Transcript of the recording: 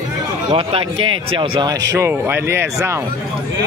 Bota quente, Elzão, é show. Eliezão.